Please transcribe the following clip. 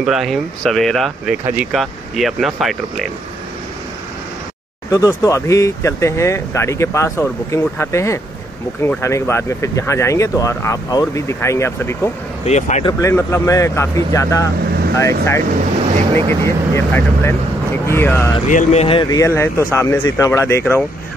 इब्राहिम, सवेरा, रेखा जी का ये अपना फाइटर प्लेन। तो दोस्तों अभी चलते हैं गाड़ी के पास और बुकिंग उठाते हैं। बुकिंग उठाने के बाद में फिर जहाँ जाएंगे तो और आप और भी दिखाएंगे आप सभी को। तो ये फाइटर प्लेन मतलब मैं काफ़ी ज़्यादा एक्साइट हूँ देखने के लिए ये फाइटर प्लेन, क्योंकि रियल में है, रियल है तो सामने से इतना बड़ा देख रहा हूँ।